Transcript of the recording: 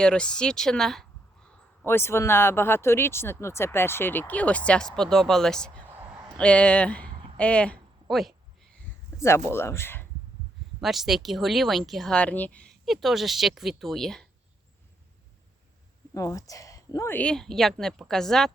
Розсічена. Ось вона багаторічник, ну це перший рік. І ось ця сподобалась. Ой, забула вже. Бачите, які голівоньки гарні. І теж ще квітує. От. Ну і як не показати.